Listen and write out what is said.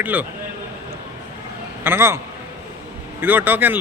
టికెట్లు కనకం, ఇదిగో టోకెన్లు.